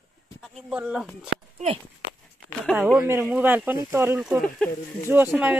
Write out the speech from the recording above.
अनि बल्ल हुन्छ। कता हो मेरो मोबाइल पनि तरुलको जोसमा।